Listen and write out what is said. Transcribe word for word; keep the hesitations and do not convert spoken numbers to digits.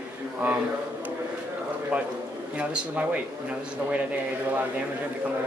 Um, but, you know, this is my weight. You know, this is the weight I think I can do a lot of damage and become a